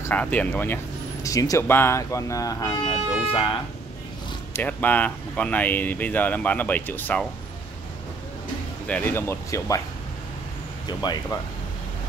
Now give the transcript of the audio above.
Khá tiền các bác nhé. 9,3 triệu con hàng đấu giá TH3, con này bây giờ đang bán là 7,6 triệu. Rẻ đi là 1,7 triệu. 1,7 triệu các bạn.